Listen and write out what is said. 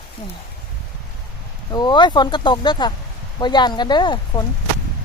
นี่ โอ้ย ฝนก็ตกเด้อค่ะ บ่ย่านกันเด้อฝน